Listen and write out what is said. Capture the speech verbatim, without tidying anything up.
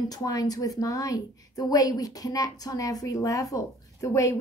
Entwines with mine, the way we connect on every level, the way